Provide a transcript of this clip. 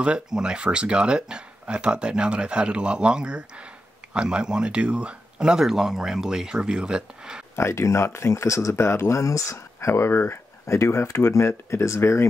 Of it when I first got it. I thought that now that I've had it a lot longer, I might want to do another long rambly review of it. I do not think this is a bad lens. However, I do have to admit it is very